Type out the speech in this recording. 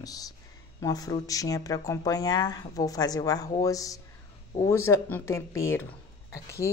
Uma frutinha para acompanhar, vou fazer o arroz. Usa um tempero aqui.